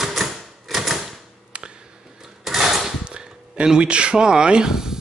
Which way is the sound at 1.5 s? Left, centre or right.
Right.